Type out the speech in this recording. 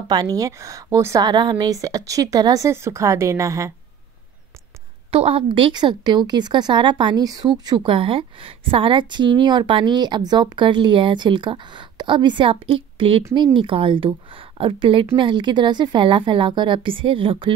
पानी है वो सारा हमें इसे अच्छी तरह से सुखा देना है। तो आप देख सकते हो कि इसका सारा पानी सूख चुका है, सारा चीनी और पानी एब्जॉर्ब कर लिया है छिलका। तो अब इसे आप एक प्लेट में निकाल दो और प्लेट में हल्की तरह से फैला फैला कर आप इसे रख लो।